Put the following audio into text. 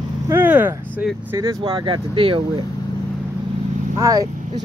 Yeah, see, this is what I got to deal with. All right, it's